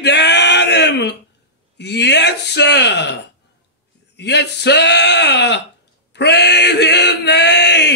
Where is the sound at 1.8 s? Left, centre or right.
Left.